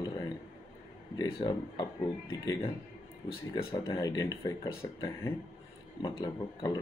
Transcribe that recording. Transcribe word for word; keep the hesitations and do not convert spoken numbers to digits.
रहे हैं, जैसा आपको दिखेगा उसी के साथ आइडेंटिफाई कर सकते हैं, मतलब कलर।